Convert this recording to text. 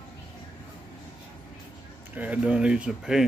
I don't use the paint.